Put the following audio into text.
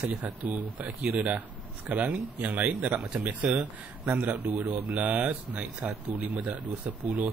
Saja 1, tak kira dah. Sekarang ni yang lain darab macam biasa. 6 darab 2, 12, naik 1, 5 darab 2, 10.